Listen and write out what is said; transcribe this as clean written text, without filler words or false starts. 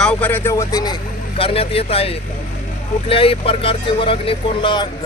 गावकऱ्याच्या वतीने करण्यात येत आहे. कुठल्याही प्रकारची वर्गणी कोणाला.